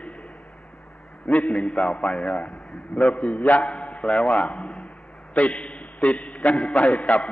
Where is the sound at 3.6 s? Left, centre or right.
Centre.